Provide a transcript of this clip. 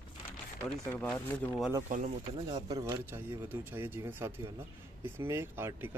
और इस अखबार में जो वो वाला कॉलम होता है ना, जहाँ पर वर चाहिए, वधू चाहिए, जीवन साथी वाला, इसमें एक आर्टिकल।